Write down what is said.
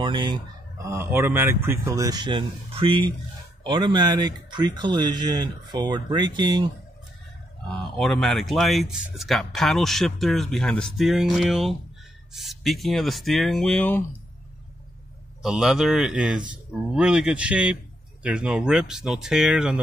Warning, automatic pre-collision forward braking, automatic lights. It's got paddle shifters behind the steering wheel. Speaking of the steering wheel, the leather is really good shape. There's no rips, no tears on the